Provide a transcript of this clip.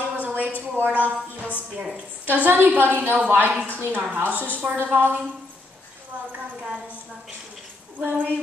Was a way to ward off evil spirits. Does anybody know why we clean our houses for Diwali? To welcome Goddess Lakshmi. When we